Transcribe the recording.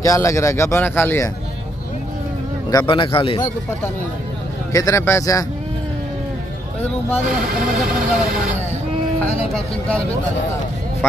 क्या लग रहा है, गब्बन खाली है? गब्बन खाली है। पता नहीं। कितने पैसे हैं?